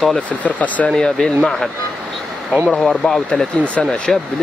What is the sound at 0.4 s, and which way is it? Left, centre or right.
Speech, left.